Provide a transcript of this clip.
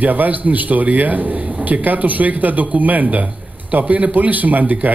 Διαβάζεις την ιστορία και κάτω σου έχει τα ντοκουμέντα, τα οποία είναι πολύ σημαντικά.